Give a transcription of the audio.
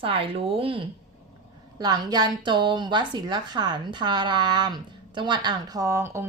สายลุง หลังยันจม วัดศิลขันธาราม จังหวัดอ่างทององค์